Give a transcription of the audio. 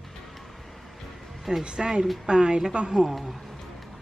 ใส่ไส้ลงไปแล้วก็ห่อ